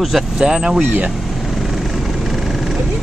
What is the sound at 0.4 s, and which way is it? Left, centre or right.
Speech, centre.